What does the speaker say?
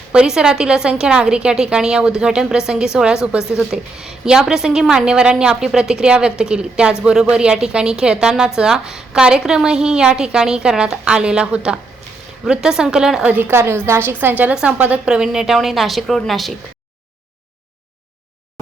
परिसरातील असंख्य नागरिक या ठिकाणी या उद्घाटन प्रसंगी सोहळ्यास उपस्थित होते. या प्रसंगी मान्यवरांनी आपली प्रतिक्रिया व्यक्त केली. त्याचबरोबर या ठिकाणी खेळतानाचा कार्यक्रमही या ठिकाणी करण्यात आलेला होता. वृत्तसंकलन अधिकार न्यूज, नाशिक. संचालक संपादक प्रवीण नेटावणे, नाशिक रोड, नाशिक.